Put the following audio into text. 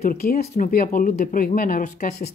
Τουρκία, στην οποία πωλούνται προηγμένα ρωσικά.